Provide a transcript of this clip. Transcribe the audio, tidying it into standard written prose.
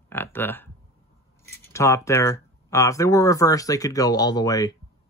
At the top there. If they were reversed, they could go all the way.